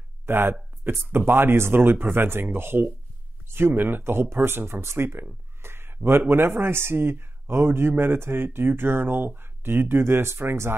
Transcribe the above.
That it's the body is literally preventing the whole human, the whole person from sleeping. But whenever I see, oh, do you meditate? Do you journal? Do you do this for anxiety?